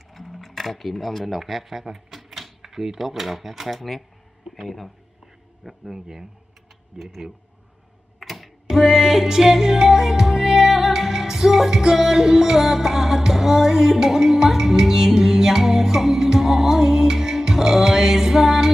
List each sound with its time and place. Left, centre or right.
0.1 s speech: centre
5.9 s a man's voice: centre
6.9 s speech: right
8.2 s a sound: centre
8.6 s music: centre